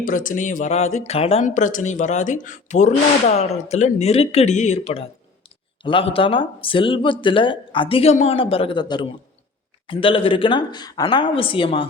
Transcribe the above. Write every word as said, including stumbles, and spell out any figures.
பிரச்சனையும் வராது, கடன் பிரச்சனையும் வராது, பொருளாதாரத்தில் நெருக்கடியே ஏற்படாது. அல்லாஹு தாலா செல்வத்தில் அதிகமான பரக்கத்தை தருவான். எந்த அளவு இருக்குன்னா அனாவசியமாக.